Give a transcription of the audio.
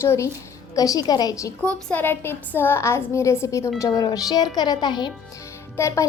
कचोरी कशी करायची. खूप साऱ्या टिप्ससह आज मी रेसिपी तुमच्याबरोबर शेअर करत आहे. तर